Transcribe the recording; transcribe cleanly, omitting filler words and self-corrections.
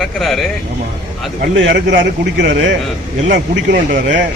இறக்குறாரு. ஆமா, கல்லு இறக்குறாரு, குடிக்கிறாரு, எல்லாம் குடிக்கணும்ன்றாரு.